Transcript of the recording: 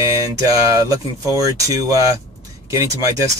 And looking forward to getting to my destination.